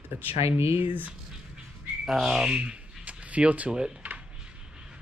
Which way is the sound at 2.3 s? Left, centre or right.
Right.